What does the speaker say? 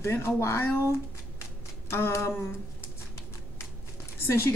Been a while since you